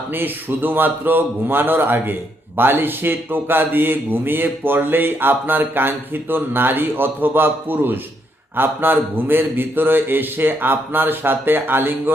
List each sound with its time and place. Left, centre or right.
0.1 s a man's voice: right